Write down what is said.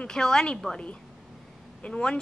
Kill anybody in one